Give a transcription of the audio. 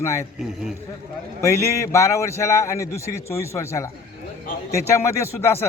आहेत. पहिली 12 वर्षाला आणि दुसरी 24 वर्षाला. त्याच्यामध्ये सुद्धा सर.